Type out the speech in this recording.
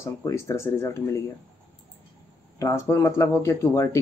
हमको इस तरह से रिजल्ट मिल गया। ट्रांसपोज मतलब हो गया कि